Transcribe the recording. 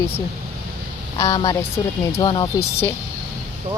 આ અમારે સુરતની ઝોન ઓફિસ છે. તો.